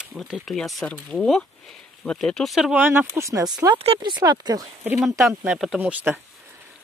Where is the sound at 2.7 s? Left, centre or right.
Right.